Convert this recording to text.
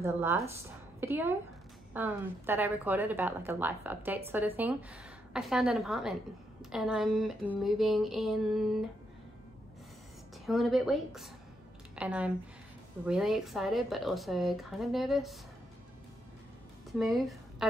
The last video that I recorded about like a life update sort of thing, I found an apartment and I'm moving in 2 and a bit weeks, and I'm really excited but also kind of nervous to move. I